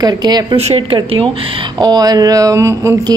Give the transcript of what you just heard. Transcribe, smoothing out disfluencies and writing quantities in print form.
करके अप्रिशिएट करती हूँ और उनकी।